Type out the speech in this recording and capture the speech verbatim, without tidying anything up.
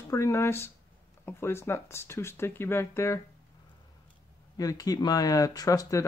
Pretty nice. Hopefully it's not too sticky back there. Gotta keep my uh, trusted.